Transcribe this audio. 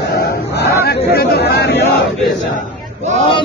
حق‌دیر فریاد بزن.